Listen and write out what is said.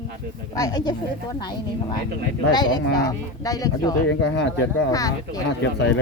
ว่าเอ้ยจะซื้อตัวไหนนี่เขาว่า ได้สองมา ได้เลข อายุตัวเองก็57ก็เอา57ใส่เลย